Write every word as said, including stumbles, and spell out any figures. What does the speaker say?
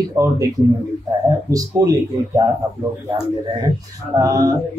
और देखने में मिलता है, उसको लेके क्या आप लोग ध्यान दे रहे हैं? आ,